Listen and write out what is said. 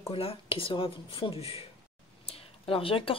Chocolat qui sera fondu. Alors